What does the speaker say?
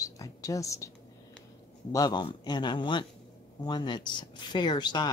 I just love them, and I want one that's fair size.